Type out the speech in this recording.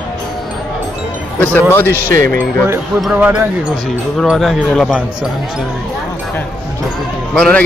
Questo è body shaming. Puoi provare anche così, puoi provare anche con la panza, non c'è problema. Ma non è che